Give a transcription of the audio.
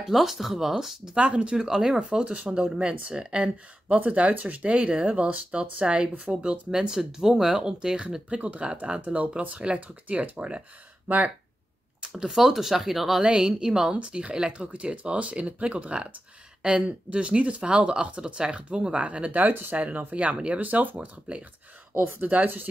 Het lastige was, het waren natuurlijk alleen maar foto's van dode mensen. En wat de Duitsers deden, was dat zij bijvoorbeeld mensen dwongen om tegen het prikkeldraad aan te lopen, dat ze geëlektrocuteerd worden. Maar op de foto zag je dan alleen iemand die geëlektrocuteerd was in het prikkeldraad. En dus niet het verhaal erachter dat zij gedwongen waren. En de Duitsers zeiden dan van ja, maar die hebben zelfmoord gepleegd. Of de Duitsers die